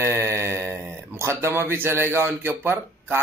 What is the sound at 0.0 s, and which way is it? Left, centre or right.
Speech, right.